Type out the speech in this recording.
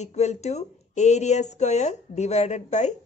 Equal to area square divided by